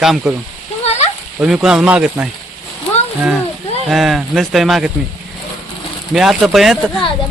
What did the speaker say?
काम करून. तुम्हाला? पण मी कोणाला मागत नाही. मग हा, नसतंय मागत मी. मी आतापर्यंत.